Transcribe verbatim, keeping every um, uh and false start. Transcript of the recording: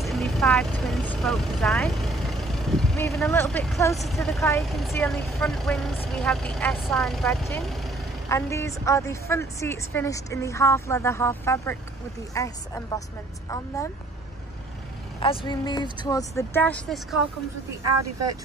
In the five twin spoke design. Moving a little bit closer to the car, you can see on the front wings we have the S-line badging, and these are the front seats finished in the half leather, half fabric with the S embossment on them. As we move towards the dash, this car comes with the Audi Virtual